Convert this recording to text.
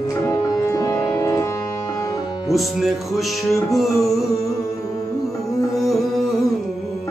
उसने खुशबू।